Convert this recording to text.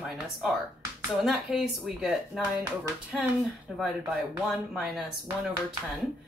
Minus r. So in that case, we get 9 over 10 divided by 1 minus 1 over 10.